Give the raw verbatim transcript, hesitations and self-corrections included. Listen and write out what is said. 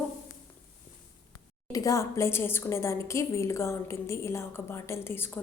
నీట్గా అప్లై చేసుకునేదానికి వీలుగా ఉంటుంది. ఇలా ఒక బాటిల్ తీసుకొని.